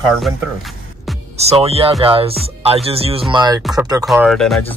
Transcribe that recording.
Card went through. So yeah, guys, I just used my crypto card and I just